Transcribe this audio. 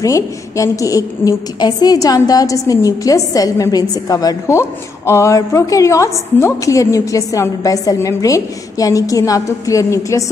यानी कि एक ऐसे जानदार जिसमें nucleus cell membrane से कवर्ड हो, और prokaryotes no clear nucleus surrounded by cell membrane, यानी कि ना तो क्लियर न्यूक्लियस।